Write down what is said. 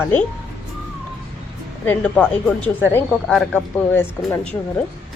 ఇగోండి చూసారా, ఇంకొక అరకప్పు వేసుకున్నాను షుగరు.